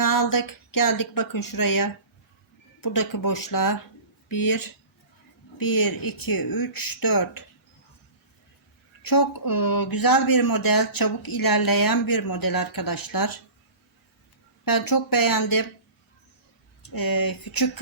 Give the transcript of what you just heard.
Aldık. Geldik bakın şuraya. Buradaki boşluğa 1 1 2 3 4. Çok güzel bir model, çabuk ilerleyen bir model arkadaşlar. Ben çok beğendim. Küçük.